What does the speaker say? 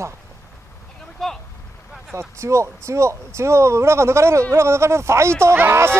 さあ中央、中央、中央、裏が抜かれる、裏が抜かれる、斉藤が足。